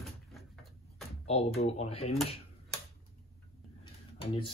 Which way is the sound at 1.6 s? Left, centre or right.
Left.